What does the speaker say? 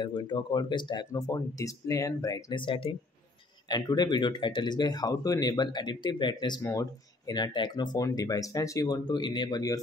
Are going to talk about guys Tecno phone display and brightness setting. And today video title is guys how to enable adaptive brightness mode in a Tecno phone device. Friends, you want to enable your